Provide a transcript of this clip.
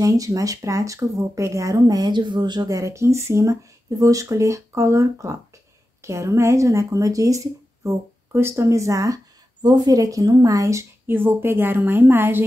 Gente, mais prático, vou pegar o médio, vou jogar aqui em cima e vou escolher Color Clock. Quero o médio, né? Como eu disse, vou customizar, vou vir aqui no mais e vou pegar uma imagem.